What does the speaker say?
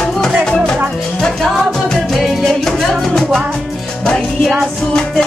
Recordar a calma vermelha e o véu do luar, Bahia Azul.